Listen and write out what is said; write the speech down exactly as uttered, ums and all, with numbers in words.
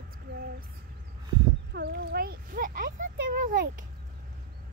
It's gross. Oh, wait, but I thought they were like.